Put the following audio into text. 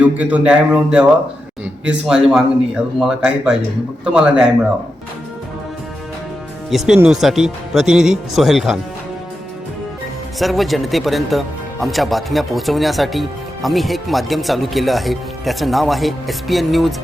योग्य तो न्याय मिळवून द्यावा, हीच माझी मागणी. अजून मला काही पाहिजे नाही, फक्त मला न्याय मिळावा. SPN न्यूजसाठी प्रतिनिधी सोहेल खान. सर्व जनतेपर्यंत आमच्या बातम्या पोहोचवण्यासाठी आम्ही हे एक माध्यम चालू केलं आहे, त्याचं नाव आहे SPN news.